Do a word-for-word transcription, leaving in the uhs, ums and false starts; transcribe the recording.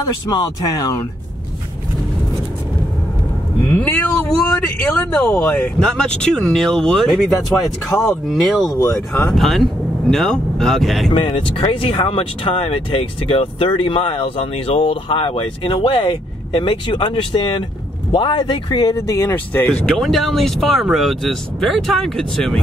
Another small town. Nilwood, Illinois. Not much to Nilwood. Maybe that's why it's called Nilwood, huh? Pun? No? Okay. Man, it's crazy how much time it takes to go thirty miles on these old highways. In a way, it makes you understand why they created the interstate. Because going down these farm roads is very time consuming.